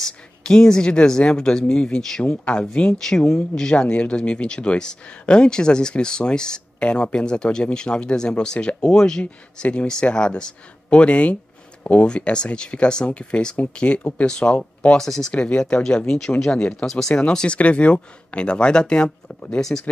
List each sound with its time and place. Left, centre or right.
0.0 s speech: centre
3.1 s speech: centre
3.7 s speech: left
9.2 s speech: left
15.0 s speech: centre
15.3 s speech: left